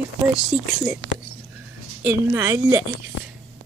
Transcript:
First eclipse in my life.